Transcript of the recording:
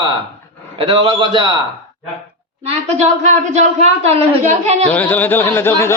এটা বাবার গজা। না, একটু জল খাও, একটু জল খাও, তাহলে হয়ে যাবে। জল খা, জল খা, জল খা, জল খা।